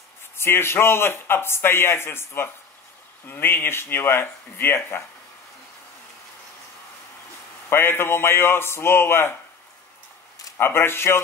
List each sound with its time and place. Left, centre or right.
0.4 s speech: left
7.7 s speech: left
10.6 s speech: left